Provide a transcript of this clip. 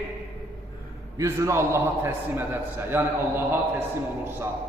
Yüzünü Allah'a teslim ederse, yani Allah'a teslim olursa.